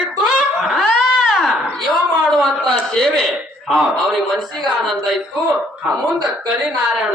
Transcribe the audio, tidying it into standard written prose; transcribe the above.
ಇಟ್ಟು ಇವ ಮಾಡುವಂತ ಸೇವೆ ಅವನಿಗೆ ಮನಸ್ಸಿಗೆ ಆನಂದ ಇತ್ತು. ಮುಂದ ಕಲಿ ನಾರಾಯಣ.